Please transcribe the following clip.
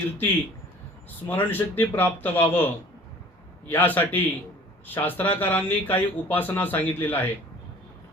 कीर्ती, स्मरणशक्ती प्राप्त व्हावं यासाठी शास्त्राकारांनी काही उपासना सांगितलेलं आहे.